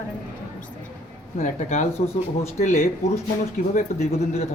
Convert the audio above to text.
না, একটা গার্লস হোস্টেলে পুরুষ মানুষ কিভাবে একটা দীর্ঘদিন ধরে।